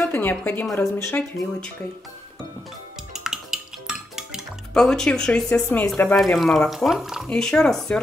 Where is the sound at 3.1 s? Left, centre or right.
Centre.